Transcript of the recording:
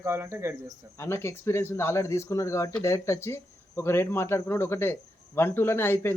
కావాలంటే గైడ్ చేస్తారు. అన్నకి ఎక్స్పీరియన్స్ ఉంది, ఆల్రెడీ తీసుకున్నాడు కాబట్టి డైరెక్ట్ వచ్చి ఒక రేట్ మాట్లాడుకున్నాడు. ఒకటే 1-2లోనే అయిపోయింది.